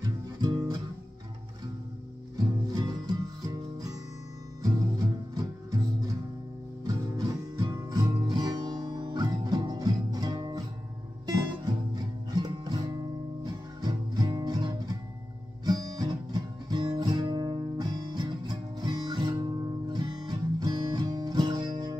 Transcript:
(no speech)